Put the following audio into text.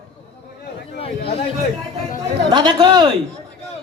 দাদা কই?